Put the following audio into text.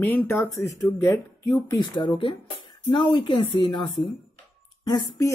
Main task is to get QP star. Okay, now we can see, now see SP.